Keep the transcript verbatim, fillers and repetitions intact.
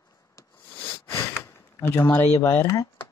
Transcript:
और जो हमारा ये वायर है।